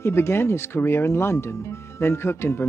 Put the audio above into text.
He began his career in London, then cooked in